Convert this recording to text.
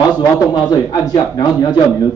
滑鼠要动到这里，按下，然后你要叫你的。